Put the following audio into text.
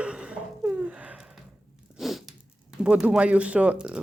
Бо думаю, що